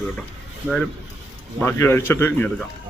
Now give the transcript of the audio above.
കേട്ടോ. എന്തായാലും ബാക്കി കഴിച്ചിട്ട് ഇനി എടുക്കാം.